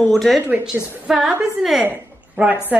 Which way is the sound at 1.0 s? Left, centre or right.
Centre.